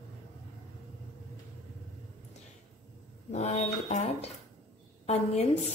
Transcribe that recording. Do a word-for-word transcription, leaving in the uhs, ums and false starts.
Now I will add onions.